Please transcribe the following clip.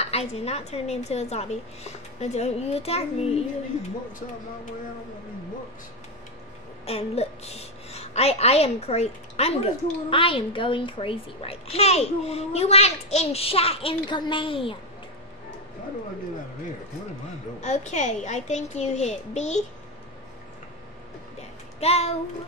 I did not turn into a zombie. Don't you attack me either. These books out my way. I don't want these books. And look, I am crazy. I am going crazy right. Hey, you went in chat in command. How do I get out of here? What am I doing? Okay, I think you hit B. There you go.